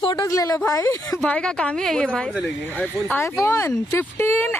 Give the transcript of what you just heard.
Photos ले लो भाई, भाई का काम ही है ये भाई। आईफोन 15।